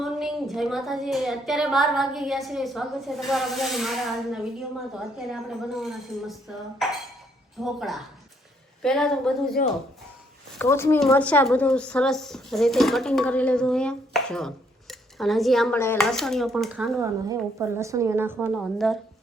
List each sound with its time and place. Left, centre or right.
0.0 s a woman's voice: centre
10.6 s a woman's voice: centre